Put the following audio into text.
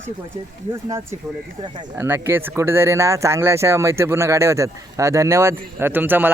शिकवायचे, ह्योच नाच शिकवलं, दुसरा काय. नक्कीच कुठेतरी ना चांगल्या अशा मैत्रीपूर्ण गाड्या होत्यात. धन्यवाद तुमचा मला.